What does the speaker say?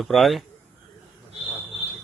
প্রায়।